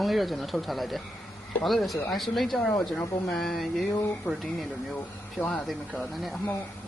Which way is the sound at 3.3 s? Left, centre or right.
Centre.